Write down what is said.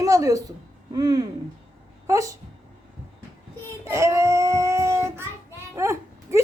Mi alıyorsun? Koş. Evet. Heh.